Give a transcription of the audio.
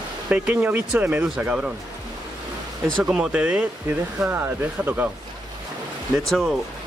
Pequeño bicho de medusa, cabrón. Eso como te dé, te deja tocado. De hecho,